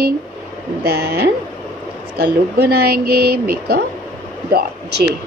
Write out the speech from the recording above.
Then इसका look बनाएंगे, make a dot J.